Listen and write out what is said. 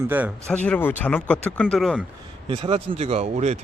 근데 사실은 뭐 잔업과 특근들은 사라진 지가 오래.